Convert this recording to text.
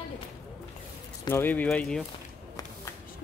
Snowy બીવાઈ ગયો.